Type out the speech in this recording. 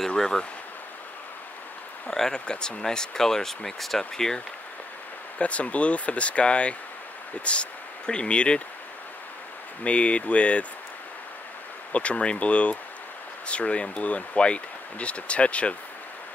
The river. Alright, I've got some nice colors mixed up here. Got some blue for the sky. It's pretty muted. Made with ultramarine blue, cerulean blue, and white, and just a touch of